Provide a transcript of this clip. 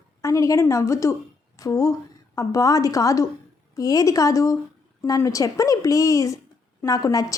అని అడిగాడు నవ్వుతూ. అబ్బా అది కాదు. ఏది కాదు? నన్ను చెప్పని ప్లీజ్. నాకు నచ్చ.